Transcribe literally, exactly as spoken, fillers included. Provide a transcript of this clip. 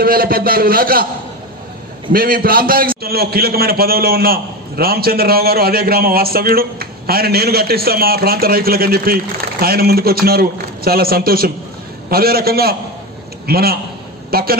వేల పద్నాలుగు దాకా మేము ఈ ప్రాంతానికి కీలకమైన పదవిలో ఉన్న రామచంద్రరావు గారు అదే గ్రామ వాస్తవ్యుడు. ఆయన నేను కట్టిస్తా మా ప్రాంత రైతులకు అని చెప్పి ఆయన ముందుకు వచ్చినారు. చాలా సంతోషం. అదే రకంగా మన పక్కన.